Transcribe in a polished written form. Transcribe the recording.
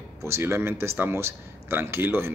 Posiblemente estamos tranquilos.